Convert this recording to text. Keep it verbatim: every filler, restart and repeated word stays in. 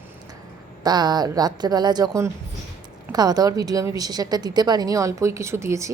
তা রাত্রেবেলা যখন খাওয়া দাওয়ার ভিডিও আমি বিশেষ একটা দিতে পারিনি, অল্পই কিছু দিয়েছি।